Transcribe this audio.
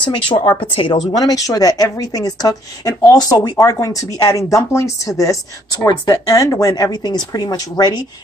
To make sure our potatoes, we want to make sure that everything is cooked, and also we are going to be adding dumplings to this towards the end when everything is pretty much ready.